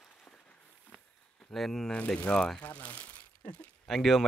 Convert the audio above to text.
Lên đỉnh rồi. Anh đưa.